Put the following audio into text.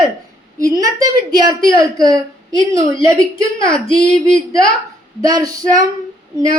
ഇന്നത്തെ വിദ്യാർത്ഥികൾക്ക് ഇന്നു ലഭിക്കുന്ന ജീവിത ദർശനവും.